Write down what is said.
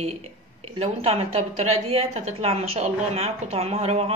لو انتوا عملتوها بالطريقة ديت هتطلع ما شاء الله معاكم طعمها روعه.